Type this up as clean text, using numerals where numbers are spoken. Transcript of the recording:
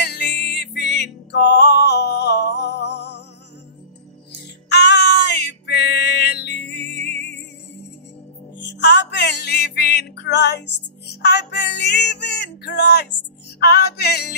Believe in God. I believe. I believe in Christ. I believe in Christ. I believe.